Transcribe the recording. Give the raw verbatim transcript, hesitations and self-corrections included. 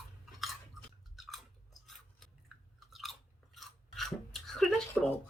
클래식도 먹어.